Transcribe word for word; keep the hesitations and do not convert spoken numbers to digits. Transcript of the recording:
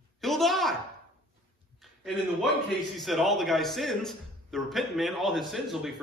He'll die. And in the one case, he said all the guy's sins, the repentant man, all his sins will be forgiven.